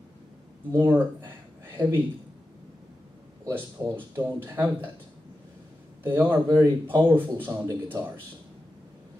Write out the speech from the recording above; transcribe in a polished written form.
More heavy Les Pauls don't have that. They are very powerful sounding guitars.